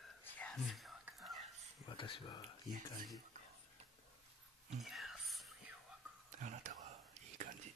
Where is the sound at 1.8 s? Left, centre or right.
Centre.